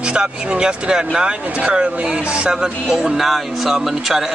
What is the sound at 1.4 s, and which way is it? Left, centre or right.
Speech, right.